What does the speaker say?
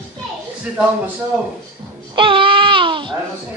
Het zit allemaal zo. Hij was echt.